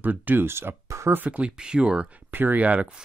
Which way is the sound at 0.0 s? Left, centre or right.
Right.